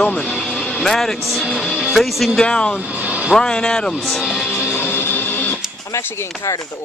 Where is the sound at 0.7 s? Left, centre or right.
Centre.